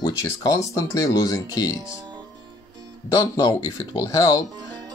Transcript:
which is constantly losing keys. Don't know if it will help.